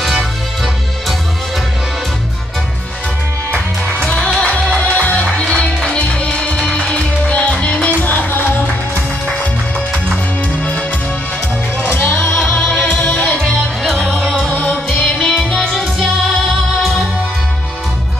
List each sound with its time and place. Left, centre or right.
4.7 s music: left
11.8 s music: left
14.9 s music: centre